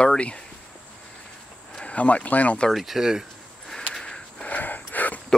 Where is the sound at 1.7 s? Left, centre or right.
Left.